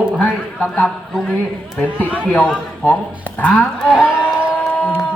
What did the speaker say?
ให้ต่ำๆลูกนี้เป็นติดเกี่ยวของทางโอ้โห